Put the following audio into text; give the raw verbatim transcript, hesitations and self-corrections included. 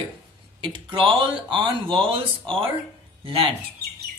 It crawl on walls or land.